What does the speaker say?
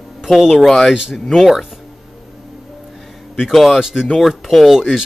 Polarized north, because the North Pole is